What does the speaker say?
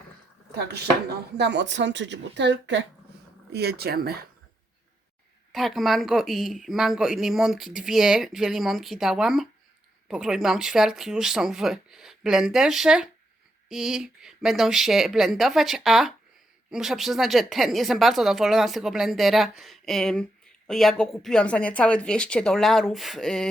Także no, dam odsączyć butelkę i jedziemy. Tak, mango i limonki, dwie limonki dałam. Pokroiłam ćwiartki, już są w blenderze i będą się blendować, a muszę przyznać, że ten, jestem bardzo zadowolona z tego blendera. Ja go kupiłam za niecałe 200 dolarów.